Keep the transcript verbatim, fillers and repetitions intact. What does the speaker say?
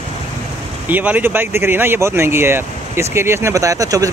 ये वाली जो बाइक दिख रही है ना, ये बहुत महंगी है यार। इसके लिए इसने बताया था चौबीस।